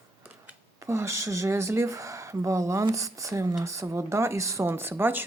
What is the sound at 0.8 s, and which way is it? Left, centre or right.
Speech, right.